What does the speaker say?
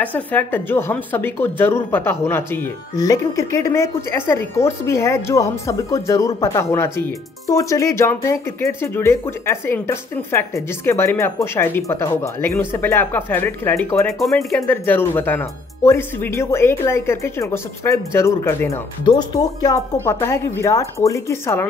ऐसे फैक्ट जो हम सभी को जरूर पता होना चाहिए। लेकिन क्रिकेट में कुछ ऐसे रिकॉर्ड्स भी है जो हम सभी को जरूर पता होना चाहिए। तो चलिए जानते हैं क्रिकेट से जुड़े कुछ ऐसे इंटरेस्टिंग फैक्ट जिसके बारे में आपको शायद ही पता होगा। लेकिन उससे पहले आपका फेवरेट खिलाड़ी कौन है कमेंट के अंदर जरूर बताना और इस वीडियो को एक लाइक करके चैनल को सब्सक्राइब जरूर कर देना। दोस्तों, क्या आपको पता है कि विराट कोहली की सालाना